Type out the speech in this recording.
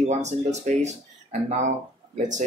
One single space, and now let's say.